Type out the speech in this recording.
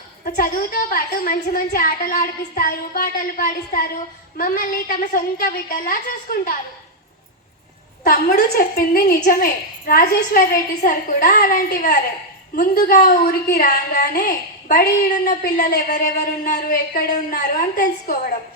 చదువుతో పాటు మంచి మంచి ఆటలు ఆడిపిస్తారు, పాటలు పాడిస్తారు, మమ్మల్ని తమ సొంత బిడ్డలా చూసుకుంటారు. తమ్ముడు చెప్పింది నిజమే. రాజేశ్వర్ రెడ్డి సార్ కూడా అలాంటి వారే. ముందుగా ఊరికి రాగానే బడి ఈడున్న పిల్లలు ఎవరెవరున్నారు, ఎక్కడ ఉన్నారు అని తెలుసుకోవడం.